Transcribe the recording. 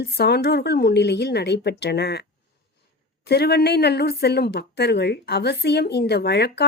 சான்றோர்கள் முன்னிலையில் நடைபெற்றன. திருவெண்ணெய்நல்லூர் செல்லும் பக்தர்கள் அவசியம் இந்த.